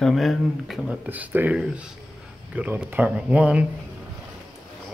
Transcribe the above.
Come in, come up the stairs, go to apartment one.